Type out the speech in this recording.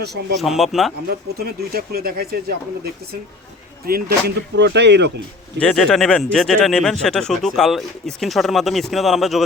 সম্ভব না। আমরা প্রথমে দুইটা খুলে দেখাইছি, যে আপনারা দেখতেছেন প্রিন্টটা কিন্তু পুরোটাই এরকম। যে যেটা নেবেন সেটা শুধু কাল স্ক্রিনশটের মাধ্যমে স্ক্রিনে নাম্বার যোগাযোগ।